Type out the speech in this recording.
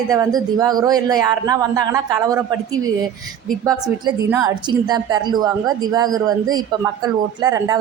இதை வந்து திவாகரோ இல்லை யாருன்னா வந்தாங்கன்னா கலவரப்படுத்தி பிக் பாஸ் வீட்டில் தினம் அடிச்சுக்கின்னு தான் பெரளுவாங்க. திவாகர் வந்து இப்போ மக்கள் ஓட்டில் ரெண்டாவது.